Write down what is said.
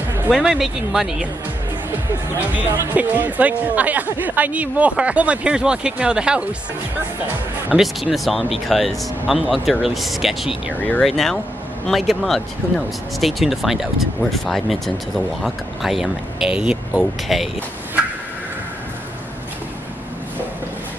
When am I making money? What do you mean? Like, I need more. Well, my parents want to kick me out of the house. It's your fault. I'm just keeping this on because I'm walking through a really sketchy area right now. Might get mugged, who knows? Stay tuned to find out. We're 5 minutes into the walk. I am A-okay.